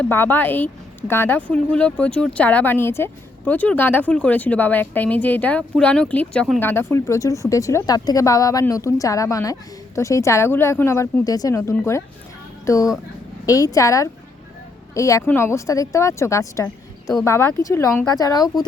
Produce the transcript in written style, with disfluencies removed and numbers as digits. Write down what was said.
বাবা এই গাঁদা ফুলগুলো প্রচুর চারা বানিয়েছে, প্রচুর গাঁদা ফুল করেছিল বাবা এক টাইমে, যে এটা পুরানো ক্লিপ, যখন গাঁদা ফুল প্রচুর ফুটেছিল, তার থেকে বাবা আবার নতুন চারা বানায়। তো সেই চারাগুলো এখন আবার পুঁতেছে নতুন করে। তো এই চারার এই এখন অবস্থা দেখতে পাচ্ছ গাছটার। তো বাবা কিছু লঙ্কা চারাও পুঁতে।